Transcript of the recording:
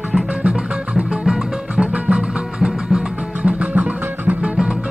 (no speech)